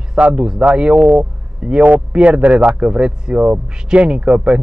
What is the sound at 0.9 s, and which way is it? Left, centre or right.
Speech, right.